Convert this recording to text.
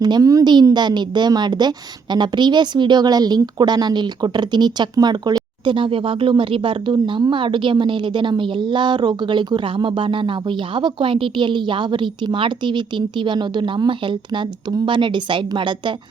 ನೆಮ್ಮದಿಯಿಂದ ನಿದ್ದೆ ಮಾಡಿದೆ. ನನ್ನ ಪ್ರೀವಿಯಸ್ ವೀಡಿಯೋಗಳ ಲಿಂಕ್ ಕೂಡ ನಾನು ಇಲ್ಲಿ ಕೊಟ್ಟಿರ್ತೀನಿ, ಚೆಕ್ ಮಾಡ್ಕೊಳ್ಳಿ. ಮತ್ತು ನಾವು ಯಾವಾಗಲೂ ಮರಿಬಾರ್ದು, ನಮ್ಮ ಅಡುಗೆ ಮನೆಯಲ್ಲಿದೆ ನಮ್ಮ ಎಲ್ಲ ರೋಗಗಳಿಗೂ ರಾಮಬಾಣ. ನಾವು ಯಾವ ಕ್ವಾಂಟಿಟಿಯಲ್ಲಿ ಯಾವ ರೀತಿ ಮಾಡ್ತೀವಿ, ತಿಂತೀವಿ ಅನ್ನೋದು ನಮ್ಮ ಹೆಲ್ತ್ನ ತುಂಬಾ ಡಿಸೈಡ್ ಮಾಡುತ್ತೆ.